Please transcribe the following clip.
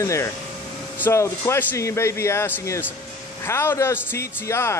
In there. So the question you may be asking is, how does TTI